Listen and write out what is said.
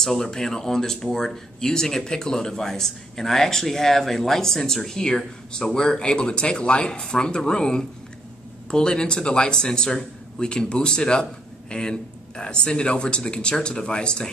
Solar panel on this board using a Piccolo device. And I actually have a light sensor here, so we're able to take light from the room, pull it into the light sensor, we can boost it up and send it over to the Concerta device to